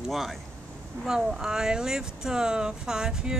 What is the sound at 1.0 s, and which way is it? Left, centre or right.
Speech, centre.